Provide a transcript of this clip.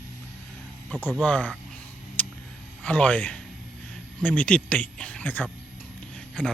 ปรากฏว่า อร่อย ไม่มีที่ตินะครับ ขนาด